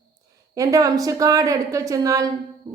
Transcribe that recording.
എന്റെ വംശക്കാരുടെ അടുക്കൽ ചെന്നാൽ